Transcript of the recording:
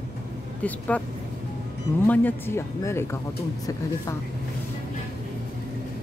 This bud 5蚊一支啊，咩嚟㗎？我都唔識啊啲花。